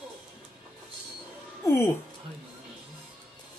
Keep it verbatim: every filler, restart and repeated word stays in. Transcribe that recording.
Uh. Ay, no, no, no.